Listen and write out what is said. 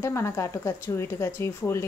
మనకు అటు ఖర్చు ఇటు ఖర్చు ఈ ఫోల్డింగ్.